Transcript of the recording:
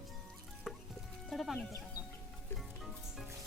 थोडं पाणी दे काका.